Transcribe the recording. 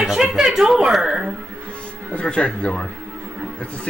Check that door. Let's go check the door. It's a